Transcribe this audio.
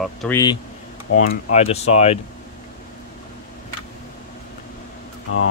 Three on either side.